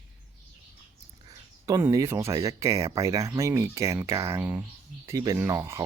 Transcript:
ต้นนี้สงสัยจะแก่ไปนะ ไม่มีแกนกลางที่เป็นหน่อข